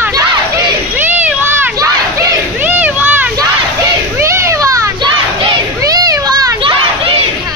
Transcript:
Justice! We want justice! We want justice! We want justice! We want justice!